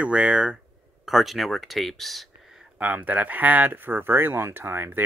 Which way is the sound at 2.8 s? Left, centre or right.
Right.